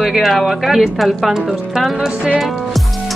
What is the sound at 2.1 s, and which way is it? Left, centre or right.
Speech, right.